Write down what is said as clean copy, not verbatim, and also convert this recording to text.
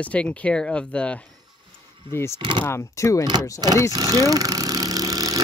Is taking care of these 2 inchers. Are these two?